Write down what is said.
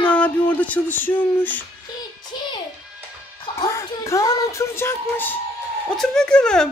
Abi orada çalışıyormuş. Kaan oturacakmış. Otur bakalım.